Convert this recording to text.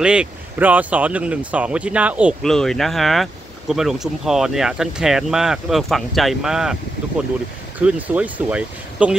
เลขรศ112ไว้ที่หน้าอกเลยนะฮะกรมหลวงชุมพรเนี่ยท่านแค้นมากฝังใจมากทุกคนดูดิขึ้นสวยๆตรงนี้